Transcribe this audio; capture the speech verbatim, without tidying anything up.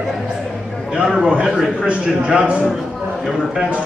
The Honorable Henry Christian Johnson, Governor Pence.